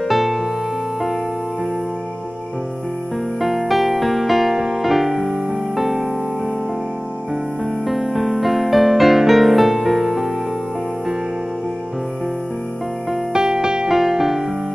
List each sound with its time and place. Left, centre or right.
0.1 s music: centre
3.3 s music: centre
7.8 s music: centre
13.3 s music: centre
13.8 s music: centre